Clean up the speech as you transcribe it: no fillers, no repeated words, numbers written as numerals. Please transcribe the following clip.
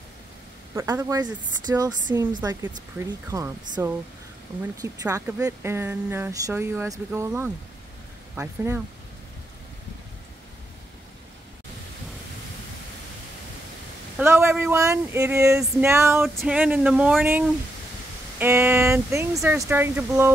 But otherwise, it still seems like it's pretty calm. So I'm going to keep track of it and show you as we go along. Bye for now. Hello everyone, it is now 10 in the morning and things are starting to blow